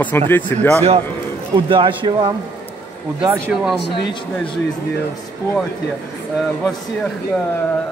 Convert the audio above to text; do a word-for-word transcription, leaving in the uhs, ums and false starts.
Посмотреть себя. Все, удачи вам. Удачи вам в личной жизни, в спорте, э, во всех э,